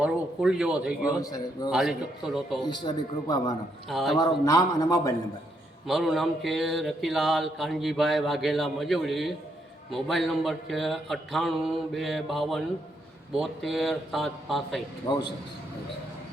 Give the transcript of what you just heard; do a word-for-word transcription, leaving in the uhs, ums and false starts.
બરોબર ફૂલ જેવો થઈ ગયો. બહુ સરસ, બહુ સરસ. હાલી શકતો નહોતો. ઈશ્વરની કૃપા માનો. હા. તમારું નામ અને મોબાઈલ નંબર? મારું નામ છે રતિલાલ કાનજીભાઈ વાઘેલા મજેવડી. મોબાઈલ નંબર છે અઠ્ઠાણું બે બાવન બોતેર સાત પાસઠ. બહુ સરસ, બહુ સરસ.